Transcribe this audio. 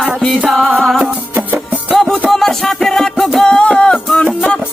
কি যা। তবু তোমার সাথে রাখো গো কন্যা।